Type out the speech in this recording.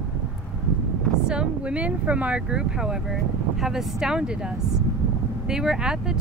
Some women from our group, however, have astounded us. They were at the